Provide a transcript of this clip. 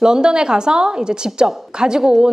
런던에 가서 이제 직접 가지고 온